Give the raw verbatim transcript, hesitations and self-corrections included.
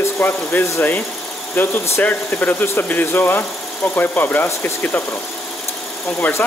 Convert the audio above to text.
Quatro vezes aí. Deu tudo certo, a temperatura estabilizou lá. Pode correr pro abraço que esse aqui tá pronto. Vamos conversar?